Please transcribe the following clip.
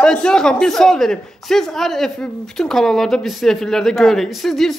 Ceylan xanım, bir sual verim. Siz hər bütün kanallarda biz sizi efirlərdə görürük. Siz deyirsiniz.